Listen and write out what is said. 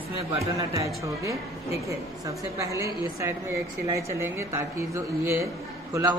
इसमें button attach होंगे, ठीक है। सबसे पहले इस साइड में एक सिलाई चलेंगे ताकि जो ये खुला।